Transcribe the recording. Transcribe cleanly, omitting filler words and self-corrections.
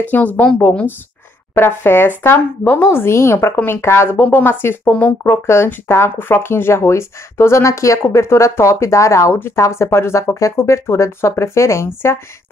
Aqui uns bombons pra festa, bombonzinho pra comer em casa, bombom maciço, bombom crocante, tá? Com floquinhos de arroz. Tô usando aqui a cobertura top da Araldi, tá? Você pode usar qualquer cobertura de sua preferência.